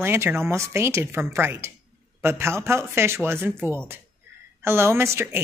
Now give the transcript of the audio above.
Lantern almost fainted from fright, but Pout Pout Fish wasn't fooled. "Hello, Mr.